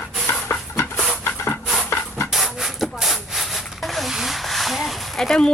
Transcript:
এটা।